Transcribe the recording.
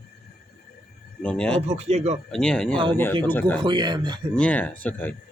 No nie? Obok niego, A nie, nie, nie, a obok niego poczekaj. głuchojemy. Nie, czekaj.